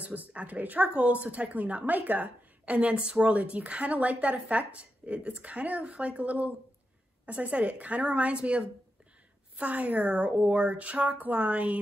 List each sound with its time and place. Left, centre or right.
0.0 s a woman's voice: right